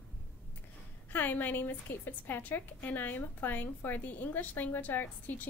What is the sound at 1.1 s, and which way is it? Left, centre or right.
A woman's voice, left.